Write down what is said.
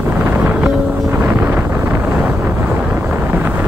(no speech)